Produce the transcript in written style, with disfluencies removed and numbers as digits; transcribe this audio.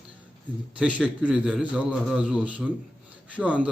Teşekkür ederiz. Allah razı olsun. Şu anda.